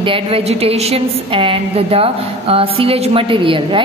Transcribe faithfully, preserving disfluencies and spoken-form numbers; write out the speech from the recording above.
Dead vegetations and the, the uh, sewage material, right?